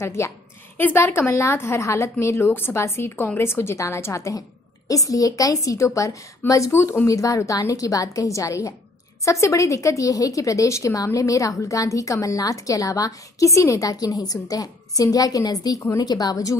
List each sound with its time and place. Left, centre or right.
0.0 s a woman's voice: left
0.7 s a woman's voice: left
1.0 s a woman's voice: left